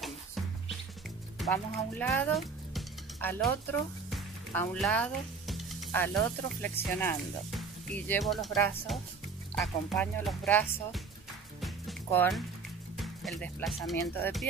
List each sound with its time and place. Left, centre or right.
0.0 s music: centre
1.4 s speech: centre
4.1 s music: centre
6.7 s speech: centre
11.6 s music: centre
12.9 s speech: centre